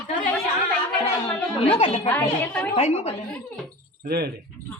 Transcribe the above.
મૂકો દે ભાઈ, મૂકો દે. રેડી.